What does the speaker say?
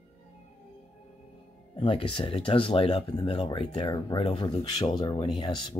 And like I said, it does light up in the middle right there, right over Luke's shoulder when he has